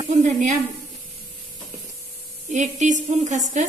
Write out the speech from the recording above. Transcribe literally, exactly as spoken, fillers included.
Spoon धनिया, एक teaspoon खसखस।